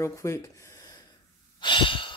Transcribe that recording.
Real quick.